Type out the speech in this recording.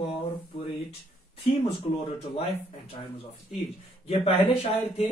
Incorporate themes closer to life and times of his age. ये पहले शायर थे।